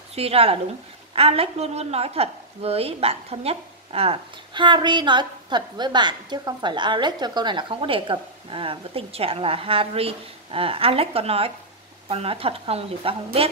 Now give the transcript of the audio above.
Suy ra là đúng. Alex luôn luôn nói thật với bạn thân nhất. Harry nói thật với bạn chứ không phải là Alex, cho câu này là không có đề cập với tình trạng là Alex có nói thật không thì ta không biết.